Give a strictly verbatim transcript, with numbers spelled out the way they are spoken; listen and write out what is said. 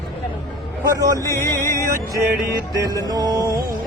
پھرولی او جیہڑی دل نوں۔